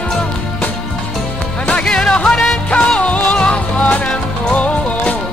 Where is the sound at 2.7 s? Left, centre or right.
Left.